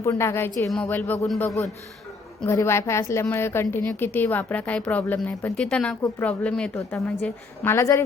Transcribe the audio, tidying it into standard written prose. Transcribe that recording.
टाकायची मोबाईल बघून बघून. घरी वायफाय असल्यामुळे कंटिन्यू कितीही वापरा, काही प्रॉब्लेम नाही. पण तिथं ना खूप प्रॉब्लेम येत होता. म्हणजे मला जरी.